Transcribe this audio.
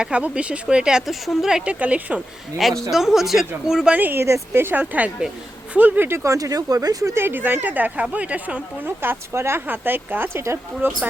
দেখাবো। বিশেষ করে এটা এত সুন্দর একটা কালেকশন, একদম হচ্ছে কুরবানি ঈদ স্পেশাল থাকবে। Full video continue করবেন। শুরুতে এই ডিজাইনটা দেখাবো। এটা সম্পূর্ণ কাজ করা, হাতায় কাজ, এটার পুরো।